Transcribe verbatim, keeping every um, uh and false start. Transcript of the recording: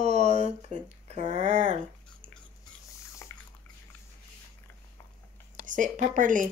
Good girl. Sit properly.